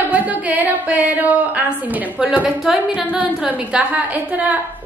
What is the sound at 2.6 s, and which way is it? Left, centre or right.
Speech, centre.